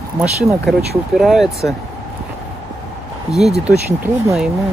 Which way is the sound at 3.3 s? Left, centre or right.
Centre.